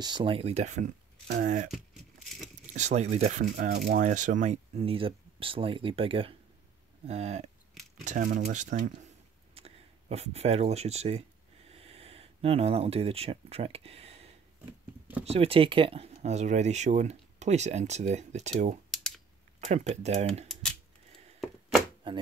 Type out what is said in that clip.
Slightly different wire, so I might need a slightly bigger terminal this time, or ferrule I should say. No, that'll do the trick. So we take it, as already shown, place it into the tool, crimp it down, and